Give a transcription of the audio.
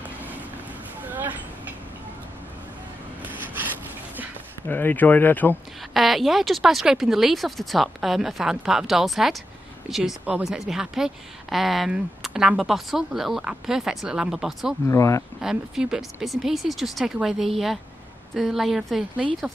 Any joy there at all? Yeah, just by scraping the leaves off the top, I found part of a doll's head, which is always makes me happy. An amber bottle, a little perfect little amber bottle. Right. A few bits and pieces, just take away the layer of the leaves off.